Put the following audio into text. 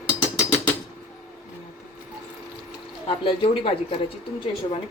आपल्याला जेवढी भाजी करायची तुमच्या हिशोबाने.